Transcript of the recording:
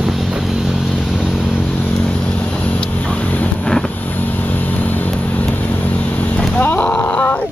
Oh.